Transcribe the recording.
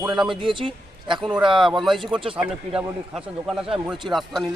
করে নামে দিয়েছি। এখন ওরা বদমাইশি করছে। সামনে পিডাব্লিউডি খাসের দোকান আছে, আমি বলেছি রাস্তা নিলে।